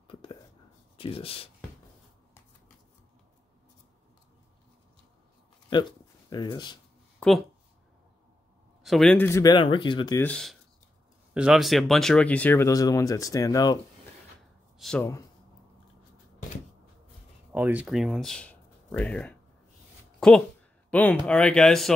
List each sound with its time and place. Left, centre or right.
0.1 s whispering: centre
0.9 s speech: left
6.3 s speech: centre
7.2 s a sound: centre
8.8 s speech: centre
14.8 s speech: centre
17.5 s speech: centre